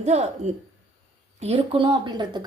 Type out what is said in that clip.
வந்து இருக்கணும் அப்படின்றதுக்கு.